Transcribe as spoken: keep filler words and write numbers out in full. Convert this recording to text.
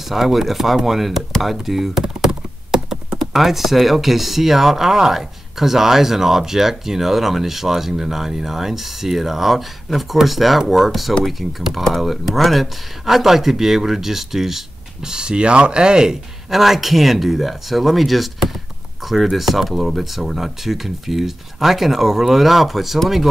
I would, if I wanted, I'd do, I'd say, okay, cout I, because I is an object, you know, that I'm initializing to ninety-nine, C it out. And of course that works, so we can compile it and run it. I'd like to be able to just do cout A, and I can do that. So let me just clear this up a little bit so we're not too confused. I can overload output. So let me go